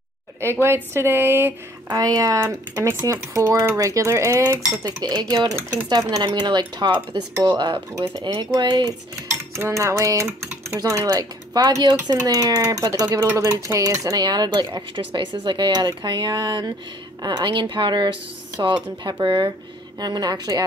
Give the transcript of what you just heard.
Egg whites today. I'm mixing up 4 regular eggs with like the egg yolk and stuff, and then I'm gonna like top this bowl up with egg whites. So then that way there's only like 5 yolks in there, but it'll give it a little bit of taste. And I added like extra spices, like I added cayenne, onion powder, salt, and pepper. And I'm gonna actually add